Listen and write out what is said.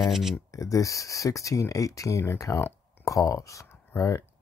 And this 1618 account calls, right?